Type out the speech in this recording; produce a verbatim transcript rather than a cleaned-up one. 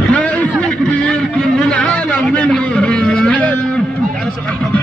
يا اسم كبير كل العالم منه غير.